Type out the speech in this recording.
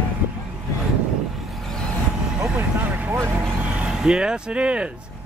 Hopefully it's not recording. Yes, it is.